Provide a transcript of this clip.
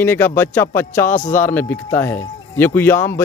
महीने का बच्चा 50,000 में बिकता है। ये कोई आम।